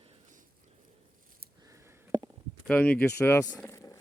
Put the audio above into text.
Karmik jeszcze raz.